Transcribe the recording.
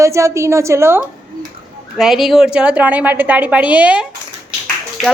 જાઓ તીનો. ચલો, very good. ચલો, ત્રણેય માટે તાળી પાડીએ.